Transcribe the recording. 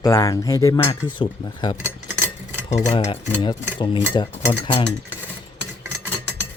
กลางให้ได้มากที่สุดนะครับ เพราะว่าเนื้อตรงนี้จะค่อนข้าง